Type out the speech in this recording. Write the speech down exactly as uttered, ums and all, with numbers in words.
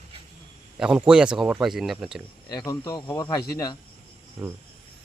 এখন কই আছে খবর পাইছেন না আপনার ছেলে? এখন তো খবর পাইছি না। হুম।